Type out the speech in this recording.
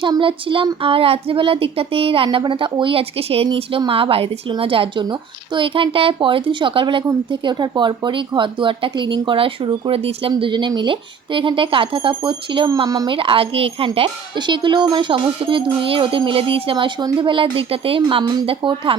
সামলাচ্ছিলাম। আর রাত্রিবেলার দিকটাতে রান্নাবান্নাটা ওই আজকে সেরে নিয়েছিল, মা বাড়িতে ছিল না যার জন্য। তো এখানটায় পরের দিন সকালবেলা ঘুম থেকে ওঠার পরপরই ঘর দুয়ারটা ক্লিনিং করা শুরু করে দিয়েছিলাম দুজনে মিলে। তো এখানটায় কাঁথা কাপড় ছিল মামামের আগে এখানটায়, তো সেগুলো মানে সমস্ত কিছু ধুয়ে রোদে মেলে দিয়েছিলাম। আর সন্ধেবেলার দিকটাতে মামাম দেখো।